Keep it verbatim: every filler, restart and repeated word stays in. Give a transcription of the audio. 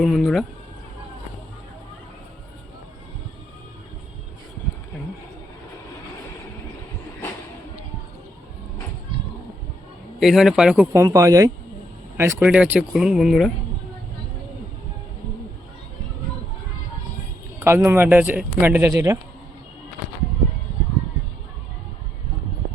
বন্ধুরা। এই ধরনের পায়রা খুব কম পাওয়া যায়। আইস কোয়ালিটিটা চেক করুন বন্ধুরা। কালদম ম্যাডাজ আছে, ম্যাডাজ আছে এটা।